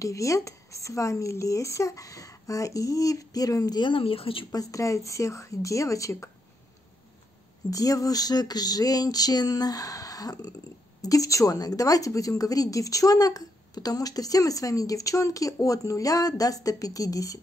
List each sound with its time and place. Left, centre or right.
0.0 s speech: left
4.5 s speech: left
7.7 s a woman's voice: left